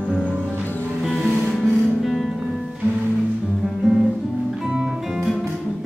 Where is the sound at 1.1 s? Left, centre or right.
Centre.